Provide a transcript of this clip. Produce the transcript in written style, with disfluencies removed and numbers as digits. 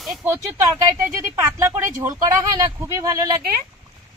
এই কচুর তরকারিটা যদি পাতলা করে ঝোল করা হয় না, খুবই ভালো লাগে।